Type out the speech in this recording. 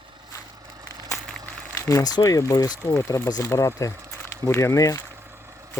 На сої обов'язково треба забирати бур'яни.